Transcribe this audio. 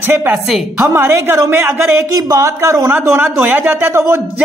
अच्छे पैसे। हमारे घरों में अगर एक ही बात का रोना धोना धोया जाता है तो वो।